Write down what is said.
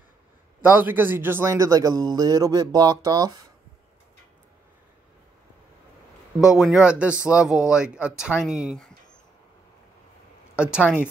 That was because he just landed like a little bit blocked off. But when you're at this level, like a tiny